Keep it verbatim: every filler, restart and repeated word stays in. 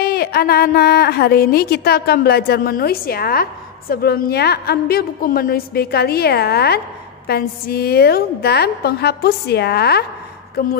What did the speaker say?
Anak-anak, hari ini kita akan belajar menulis ya. Sebelumnya, ambil buku menulis B kalian, pensil, dan penghapus ya. Kemudian